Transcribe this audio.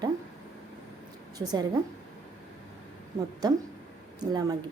చూసారుగా, మొత్తం ఇలా మగ్గి.